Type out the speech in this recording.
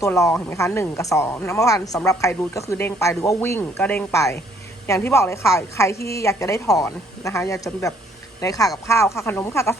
ตัวรองเห็นไหมคะ1กับ2นะเมื่อวานสำหรับใครรูทก็คือเด้งไปหรือว่าวิ่งก็เด้งไป อย่างที่บอกเลยค่ะ ใครที่อยากจะได้ถอนนะคะ อยากจะแบบในค่ากับข้าวค่าขนมค่ากาแฟ